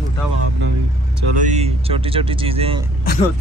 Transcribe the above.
झूठा हुआ अपना भी। चलो जी, छोटी छोटी चीज़ें।